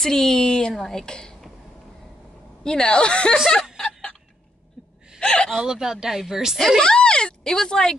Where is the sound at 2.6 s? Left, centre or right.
Left.